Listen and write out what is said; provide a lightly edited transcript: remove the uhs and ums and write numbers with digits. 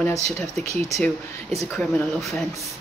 One else should have the key to is a criminal offence.